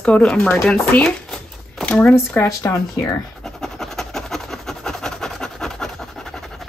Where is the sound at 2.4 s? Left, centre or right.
Left.